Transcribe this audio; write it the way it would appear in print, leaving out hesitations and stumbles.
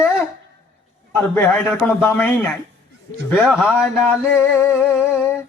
আর বেহাইটার কোনো দামেই নাই। বেহাই নালে।